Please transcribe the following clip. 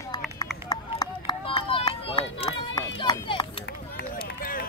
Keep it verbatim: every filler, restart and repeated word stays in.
Well, at least it's not muddy this year. Yeah.